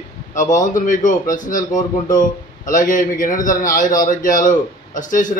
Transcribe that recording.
ఆ భగవంతుడు మీకు ప్రశంసలు కోరుకుంటూ, అలాగే మీకు ఎన్నటి తరని ఆయుర ఆరోగ్యాలు అష్టైశ్వర్య.